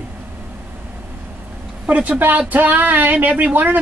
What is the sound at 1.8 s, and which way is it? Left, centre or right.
Speech, right.